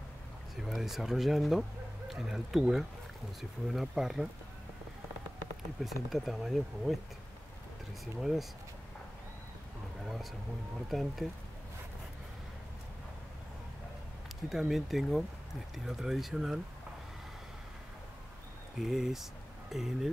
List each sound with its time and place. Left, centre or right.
0.6 s speech: centre
5.9 s speech: centre
8.0 s speech: centre
10.9 s speech: centre
14.5 s speech: centre
18.8 s speech: centre